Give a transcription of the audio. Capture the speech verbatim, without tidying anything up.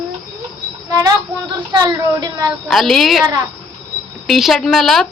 ನಾನು ಕುಂದ್ರಸಲ್ ರೋಡಿ ಮ್ಯಾಲ. ಅಲ್ಲಿ ಟಿ ಶರ್ಟ್ ಮೇಲೆ.